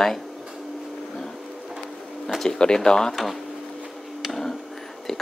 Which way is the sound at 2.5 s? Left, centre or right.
Centre.